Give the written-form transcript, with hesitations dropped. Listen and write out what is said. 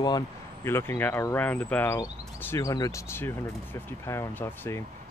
One, you're looking at around about 200 to 250 pounds I've seen.